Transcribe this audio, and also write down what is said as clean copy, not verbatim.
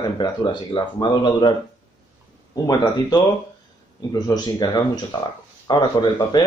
Temperatura, así que la fumada os va a durar un buen ratito, incluso sin cargar mucho tabaco. Ahora con el papel.